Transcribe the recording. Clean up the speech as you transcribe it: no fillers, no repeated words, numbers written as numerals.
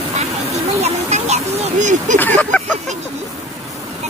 Timun ya mentah ya piye?